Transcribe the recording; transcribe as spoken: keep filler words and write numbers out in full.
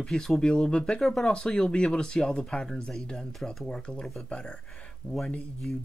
Your piece will be a little bit bigger, but also you'll be able to see all the patterns that you've done throughout the work a little bit better when you